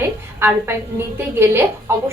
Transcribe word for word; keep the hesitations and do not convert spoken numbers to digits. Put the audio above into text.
আর নিতে গেলে অবশ্যই।